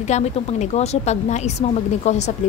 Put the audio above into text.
Gamit mong pangnegosyo pag nais mong magnegosyo sa Pilipinas.